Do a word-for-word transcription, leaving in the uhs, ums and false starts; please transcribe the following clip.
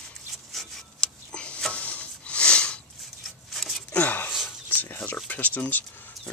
Let's see, it has our pistons.